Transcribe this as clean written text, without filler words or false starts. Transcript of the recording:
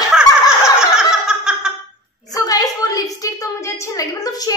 So guys वो lipstick तो मुझे अच्छी लगी, मतलब।